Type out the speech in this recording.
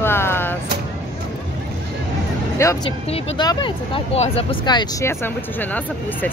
Клас. Любчик, тобі подобається? Так, о, запускають ще, мабуть, вже нас запустять.